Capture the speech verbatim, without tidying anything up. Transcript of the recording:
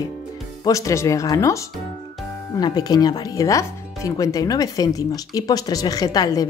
Postres veganos, una pequeña variedad, cincuenta y nueve céntimos. Y postres vegetal de